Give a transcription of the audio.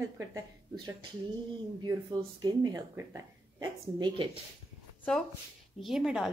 Help करता है, दूसरा clean beautiful skin में हेल्प करता है। Let's make it. सो ये मैं डाल।